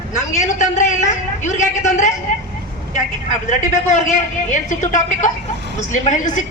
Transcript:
ನಮ್ಗೇನು ತೊಂದ್ರೆ ಇಲ್ಲ, ಇವ್ರಿಗೆ ಯಾಕೆ ತೊಂದ್ರೆ? ಯಾಕೆ ಅಭಿವೃದ್ಧಿ ಬೇಕು ಅವ್ರಿಗೆ? ಏನ್ ಸಿಕ್ತು ಟಾಪಿಕ್? ಮುಸ್ಲಿಂ ಮಹಿಳೆಗೆ ಸಿಕ್ತು.